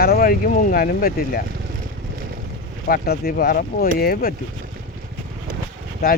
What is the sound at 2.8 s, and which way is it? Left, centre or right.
Speech, left.